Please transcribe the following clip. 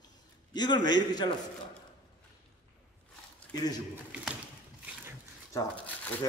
이걸 왜 이렇게 잘랐을까? 이런 식으로. 자, 보세요.